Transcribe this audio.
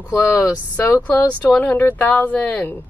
Close, so close to 100,000.